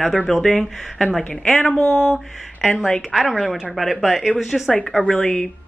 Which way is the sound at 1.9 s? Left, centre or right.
Centre.